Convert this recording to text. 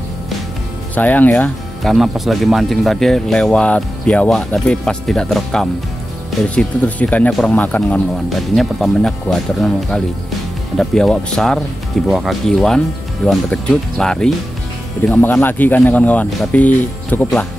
Sayang ya, karena pas lagi mancing tadi lewat biawak, tapi pas tidak terekam. Dari situ terus ikannya kurang makan kawan-kawan. Tadinya pertamanya guacornya kali. Ada biawak besar di bawah kaki Iwan, Iwan terkejut lari, jadi nggak makan lagi ikannya kawan-kawan. Tapi cukuplah.